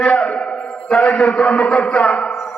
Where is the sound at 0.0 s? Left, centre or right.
Centre.